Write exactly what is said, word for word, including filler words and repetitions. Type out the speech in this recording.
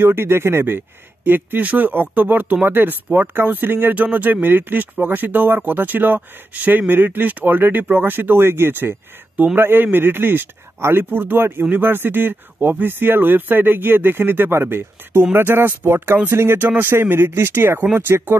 ভিডিওটি দেখে নেবে। একত্রিশে অক্টোবর তোমাদের স্পট কাউন্সিলিংয়ের জন্য যে মেরিট লিস্ট প্রকাশিত হওয়ার কথা ছিল, সেই merit list already প্রকাশিত হয়ে গিয়েছে। তোমরা এই মেরিট লিস্ট আলিপুরদুয়ার ইউনিভার্সিটির অফিসিয়াল ওয়েবসাইটে গিয়ে দেখে নিতে পারবে। তোমরা যারা স্পট কাউন্সিলিংয়ের জন্য সেই মেরিট লিস্টটি এখনও চেক করো।